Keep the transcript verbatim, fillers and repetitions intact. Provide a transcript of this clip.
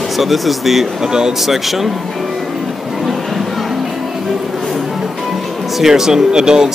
So this is the adult section. So here's an adult.